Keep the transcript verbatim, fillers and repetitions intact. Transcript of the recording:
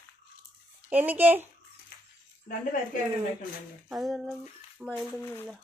എനിക്കേ രണ്ട് പേർക്ക് ഉണ്ടായിട്ടുണ്ടല്ലേ? അത് നല്ല മൈൻഡൊന്നുമില്ല.